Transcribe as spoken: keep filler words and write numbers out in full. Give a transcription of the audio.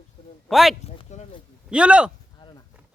White, yellow.